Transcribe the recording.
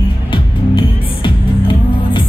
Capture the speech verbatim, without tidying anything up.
It's all the